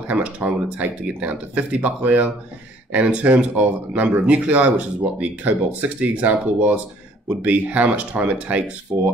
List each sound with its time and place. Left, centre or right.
0.1 s speech: right